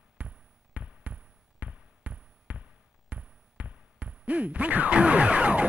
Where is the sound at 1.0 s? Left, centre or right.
Right.